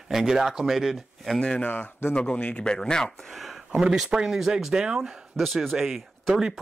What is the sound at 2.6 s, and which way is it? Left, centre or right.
Speech, centre.